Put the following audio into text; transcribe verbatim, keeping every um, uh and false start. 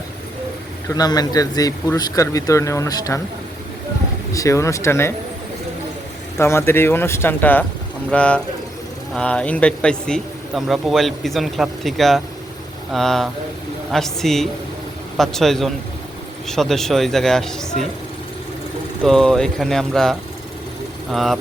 টুর্নামেন্টের যেই পুরস্কার বিতরণী অনুষ্ঠান, সে অনুষ্ঠানে তো আমাদের এই অনুষ্ঠানটা আমরা ইনভাইট পাইছি। তো আমরা mobile pigeon club থেকে আহ, আসছি, পাঁচ ছয়জন সদস্য এই জায়গায় আসছি। তো এখানে আমরা।